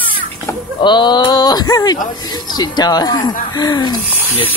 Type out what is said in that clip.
Ô, xin chào.